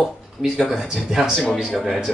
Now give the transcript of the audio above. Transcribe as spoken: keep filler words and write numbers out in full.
短くなっちゃって、足も短くなっちゃって。